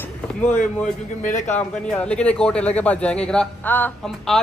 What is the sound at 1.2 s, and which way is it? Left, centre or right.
Speech, left.